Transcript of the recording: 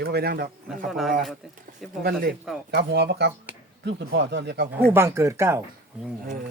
บ่ไปนั่งดอก มัน นะครับเพราะว่า บ่หลายดอกติ16 มันเลข กับ19 กลับหัวบ่กลับคือคุณพ่อตอนเรียกกลับหัว ผู้บังเกิดเกล้า เออ